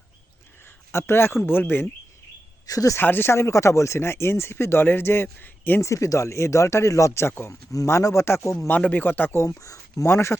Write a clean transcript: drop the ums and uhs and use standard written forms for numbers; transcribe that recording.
আপনারা এখন বলবেন, শুধু সার্জিস আলমের কথা বলছি না, এনসিপি দলের যে এনসিপি দল, এই দলটারই লজ্জা কম, মানবতা কম, মানবিকতা কম, মনুষ্যত্ব।